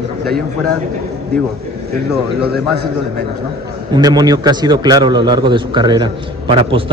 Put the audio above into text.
De ahí en fuera, digo, lo demás es lo de menos, ¿no? Un demonio que ha sido claro a lo largo de su carrera para apostar.